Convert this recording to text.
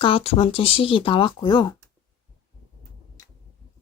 두 번째 식이 나왔고요.